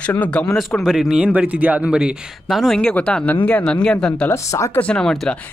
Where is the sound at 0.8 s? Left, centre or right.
Centre.